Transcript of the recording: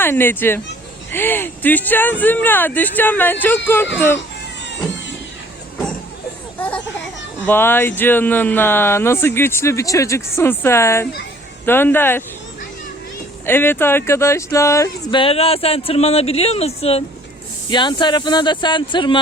Anneciğim. Düşeceksin Zümra, düşeceğim, ben çok korktum. Vay canına, nasıl güçlü bir çocuksun sen. Dönder. Evet arkadaşlar. Berra, sen tırmanabiliyor musun? Yan tarafına da sen tırman.